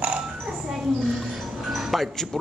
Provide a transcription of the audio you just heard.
Passarinho. Partir por